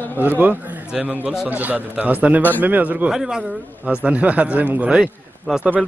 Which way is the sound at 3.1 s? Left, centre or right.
Centre.